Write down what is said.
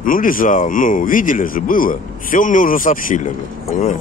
Ну, лежал, ну, видели же, было. Все мне уже сообщили, понимаете?